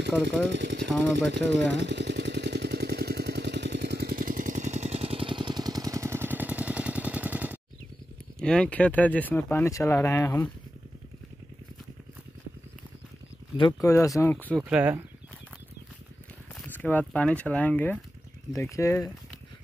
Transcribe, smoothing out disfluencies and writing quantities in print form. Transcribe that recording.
कर कर छांव में बैठे हुए हैं। यही खेत है जिसमें पानी चला रहे हैं हम। धूप की वजह से सूख रहा है, इसके बाद पानी चलाएंगे। देखिए।